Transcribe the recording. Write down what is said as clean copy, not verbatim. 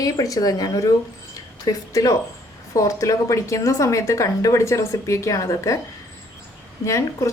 പഠിച്ചത്. ഞാനൊരു ഫിഫ്ത്തിലോ ഫോർത്തിലോ ഒക്കെ പഠിക്കുന്ന സമയത്ത് കണ്ടുപഠിച്ച റെസിപ്പിയൊക്കെയാണ് ഇതൊക്കെ. ഞാൻ.